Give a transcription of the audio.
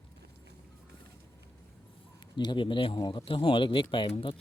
นี่ครับยังไม่ได้ห่อครับ ถ้าห่อเล็กๆไปมันก็